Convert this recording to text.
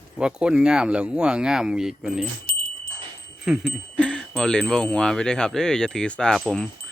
ว่าคนงามแล้วง่วงงามอีกวันนี้ ว่าเหรียญว่าหัวไปได้ครับเด้ออย่าถือซาผม